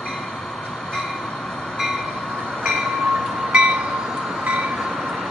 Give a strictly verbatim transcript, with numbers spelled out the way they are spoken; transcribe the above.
(no speech)